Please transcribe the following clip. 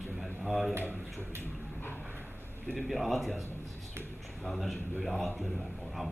Kemal, aa ya dedi, çok üzüldüm dedi. Dedim bir ağıt yazmanızı istiyorum. Çünkü Dağlarca'nın böyle ağıtları var. Orhan.